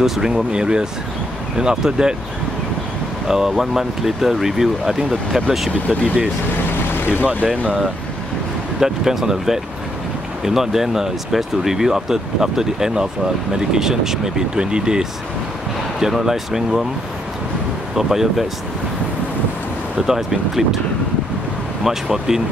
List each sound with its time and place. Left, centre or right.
0.0 s speech: centre
0.3 s speech: right
3.3 s speech: centre
6.9 s vehicle: left
8.7 s speech: centre
14.5 s speech: right
16.0 s speech: centre
17.9 s speech: centre
20.0 s speech: centre
21.8 s speech: centre